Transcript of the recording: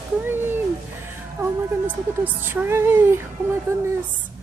Green. Oh my goodness, look at this tray. Oh my goodness.